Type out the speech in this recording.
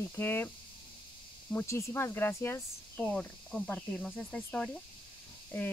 Así que muchísimas gracias por compartirnos esta historia.